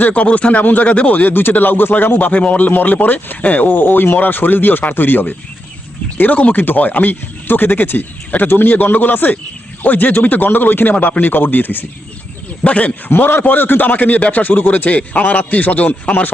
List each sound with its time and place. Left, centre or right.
0.0 s a man's voice: left
12.6 s a man's voice: left
13.1 s a man's voice: left